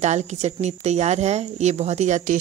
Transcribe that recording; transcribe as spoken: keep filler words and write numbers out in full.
दाल की चटनी तैयार है। ये बहुत ही ज़्यादा टेस्टी।